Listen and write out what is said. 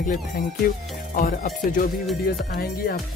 के लिए thank you. और अब से जो भी वीडियोस आएंगी आप।